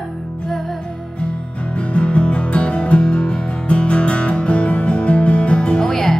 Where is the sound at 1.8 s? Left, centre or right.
Left.